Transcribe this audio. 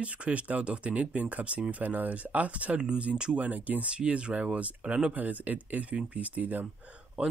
Chiefs crashed out of the Nedbank Cup semi-finals after losing 2-1 against fierce rivals Orlando Pirates at FNB Stadium on.